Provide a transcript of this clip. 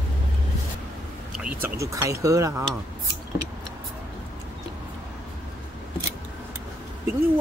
一早就开喝了啊！朋友。